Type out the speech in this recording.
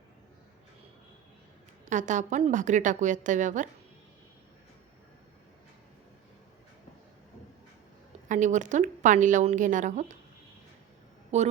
आता आपण भाकरी टाकूयात तव्यावर आणि वरतून पाणी लावून घेणार आहोत. वरून.